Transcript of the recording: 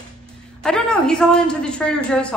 I don't know. He's all into the Trader Joe's.